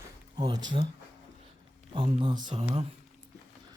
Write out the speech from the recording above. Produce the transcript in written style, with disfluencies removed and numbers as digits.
O açıdan. Ondan sonra.